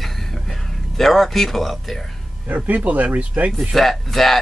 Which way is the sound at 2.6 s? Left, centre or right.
Right.